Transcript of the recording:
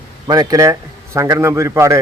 മനക്കിലെ Sankaran Namboodiripad.